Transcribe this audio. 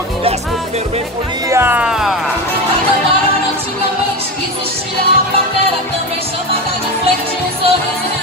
11º Vem Folia! Antigamente existia a patera, também chamada de flerte, um sorriso.